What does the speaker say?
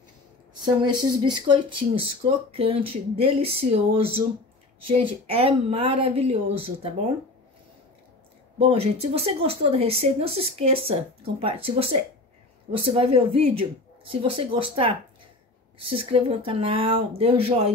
São esses biscoitinhos crocante, delicioso. Gente, é maravilhoso, tá bom? Bom, gente, se você gostou da receita, não se esqueça, se você vai ver o vídeo, se você gostar, se inscreva no canal, dê um joinha.